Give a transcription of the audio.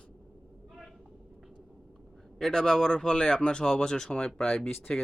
এটা ব্যবহারের ফলে আপনার সহবাসের সময় প্রায় 20 থেকে